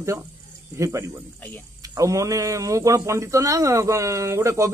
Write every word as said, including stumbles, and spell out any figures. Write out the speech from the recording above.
ମଧ୍ୟ ହେଇପାରିବନି। ଆଜ୍ଞା। ଆଉ ମନେ ମୁଁ କଣ ପଣ୍ଡିତ ନା ଗୋଟେ କବି?